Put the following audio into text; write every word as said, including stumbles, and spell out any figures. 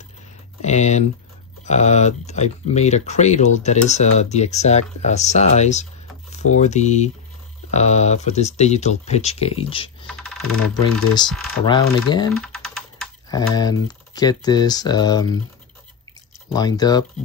And uh, I made a cradle that is uh, the exact uh, size for the uh, for this digital pitch gauge. I'm gonna bring this around again and get this um, lined up.